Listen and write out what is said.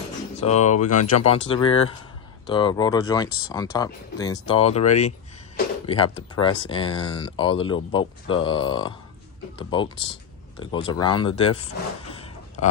So we're gonna jump onto the rear. The RotoJoints on top, they installed already. We have to press in all the little bolt, the bolts that goes around the diff.